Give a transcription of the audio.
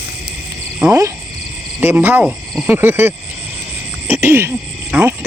เอา เต็มเผา เอา